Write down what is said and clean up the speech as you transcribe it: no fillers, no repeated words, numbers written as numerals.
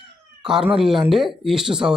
Corner ఇల్లు అండి, east south.